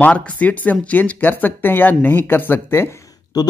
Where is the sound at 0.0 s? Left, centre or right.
Centre.